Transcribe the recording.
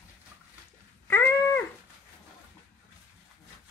Ah!